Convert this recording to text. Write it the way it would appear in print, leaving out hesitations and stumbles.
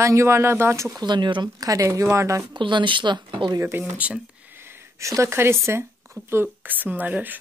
Ben yuvarlağı daha çok kullanıyorum. Kare, yuvarlak kullanışlı oluyor benim için. Şu da karesi, kulplu kısımları.